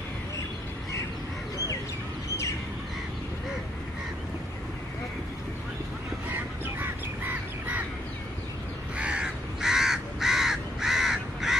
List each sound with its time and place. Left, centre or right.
6.6 s bird: right
8.9 s crow: centre